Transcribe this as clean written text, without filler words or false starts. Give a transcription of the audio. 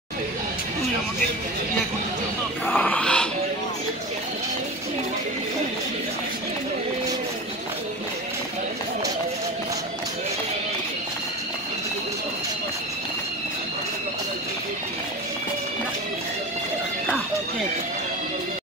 তুমি আমাকে ইয়ে করতে চাও তো?